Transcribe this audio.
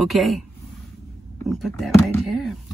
Okay, put that right here.